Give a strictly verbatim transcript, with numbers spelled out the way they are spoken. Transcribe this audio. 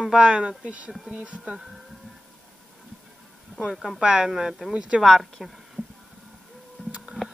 Комбайна тысяча триста. Ой, комбайна этой мультиварки.